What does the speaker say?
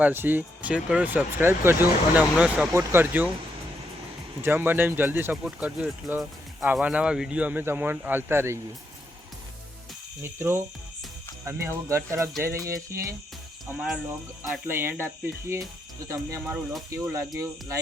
Parsi. Share કરો, subscribe કરજો અને અમને સપોર્ટ કરજો. જેમ બને એમ જલ્દી સપોર્ટ કરજો, એટલે આવા નવા વિડીયો અમે તમને આલતા રહીએ. મિત્રો, અમે હવે ઘર તરફ જઈ રહીએ છીએ. અમારા વ્લોગ આટલા એન્ડ આપીએ છીએ. તો તમને અમારો વ્લોગ કેવો લાગ્યો? લાઈક.